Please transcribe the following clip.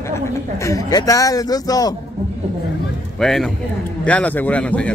¿Qué tal el susto? Bueno, ya lo aseguraron, señor.